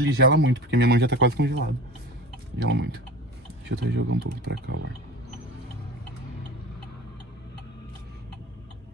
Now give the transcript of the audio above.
Ele gela muito, porque minha mão já tá quase congelada. Gela muito. Deixa eu até jogar um pouco pra cá o ar.